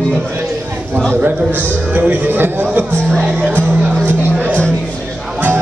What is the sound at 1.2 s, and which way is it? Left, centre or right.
A man's voice, right.